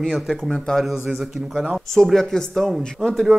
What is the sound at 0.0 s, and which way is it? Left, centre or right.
Speech, centre.